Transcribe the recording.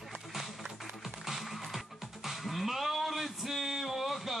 Maurycy Łocha.